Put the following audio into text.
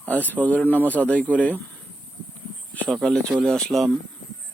আজ ফজরের নামাজ আদায় করে সকালে চলে আসলাম।